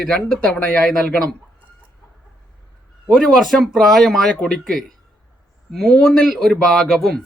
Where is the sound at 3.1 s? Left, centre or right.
Centre.